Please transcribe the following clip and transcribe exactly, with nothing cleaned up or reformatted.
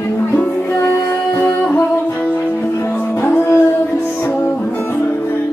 You know I love you so.